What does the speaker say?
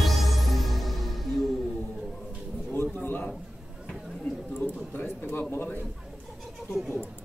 E o outro lá entrou por trás, pegou a bola e tocou.